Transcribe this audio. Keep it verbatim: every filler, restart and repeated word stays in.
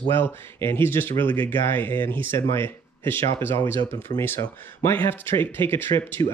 Well, and he's just a really good guy, and he said my his shop is always open for me, so might have to tra- take a trip to